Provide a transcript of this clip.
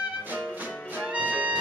(no speech)